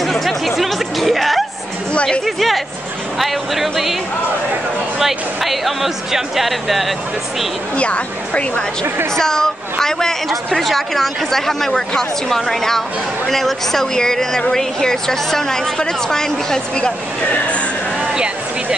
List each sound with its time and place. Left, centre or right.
0.0 s music: centre
2.2 s a sound: centre
3.2 s speech: centre
4.9 s speech: centre
7.7 s speech: left
9.1 s a woman's voice: centre
17.3 s speech: left
18.0 s a sound: centre